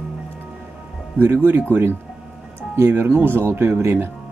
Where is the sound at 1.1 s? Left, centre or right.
Right.